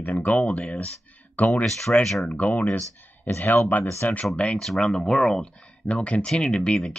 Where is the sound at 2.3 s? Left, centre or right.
Left.